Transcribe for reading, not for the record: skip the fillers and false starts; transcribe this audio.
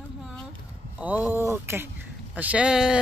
Ok. Ở xe.